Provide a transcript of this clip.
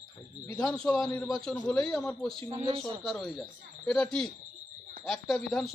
বিধানসভা নির্বাচন হলেই আমার পশ্চিমবঙ্গের সরকার হয়ে যায়, এটা ঠিক। একটা বিধানসভা।